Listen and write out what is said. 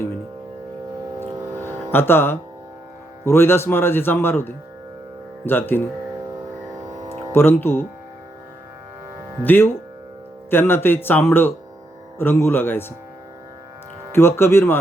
आता रोहिदास महाराज हे चांभार होते जातीने, परंतु देव त्यांना ते चामडं रंगू लागायचं. किंवा कबीर महाराज.